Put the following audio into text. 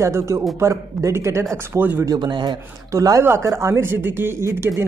यादव के ऊपर dedicated expose video बनाया है। तो लाइव आकर आमिर सिद्दीकी ईद के दिन।